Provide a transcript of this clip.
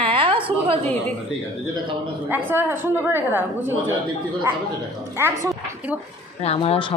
হ্যাঁ, শুরু করেছি। ঠিক আছে, যেটা খাবে না একসঙ্গে সুন্দর করে রেখে দাও, গুছিয়ে গুছিয়ে। তৃপ্তি করে খাবে সেটা খাবে। একসঙ্গে। আমরা।